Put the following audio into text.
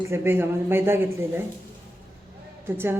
घेतले बेजा म्हणजे मैदा घेतलेला आहे. त्याच्यानंतर.